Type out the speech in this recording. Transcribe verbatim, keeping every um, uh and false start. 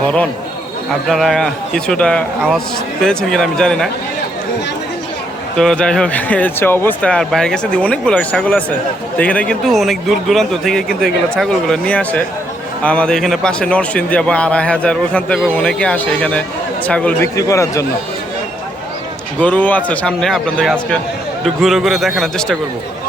ধরন আপনারা কিছুটা আওয়াজ পেয়েছেন কিনা আমি জানি না। তো যাই হোক, এই হচ্ছে অবস্থা। আর বাইরের কাছে দিয়ে অনেকগুলো ছাগল আছে, তো এখানে কিন্তু অনেক দূর দূরান্ত থেকে কিন্তু এগুলো ছাগলগুলো নিয়ে আসে। আমাদের এখানে পাশে নরসিংদী এবং আড়াই হাজার, ওখান থেকে অনেকে আসে এখানে ছাগল বিক্রি করার জন্য। গরু আছে সামনে, আপনাদের আজকে একটু ঘুরে ঘুরে দেখানোর চেষ্টা করব।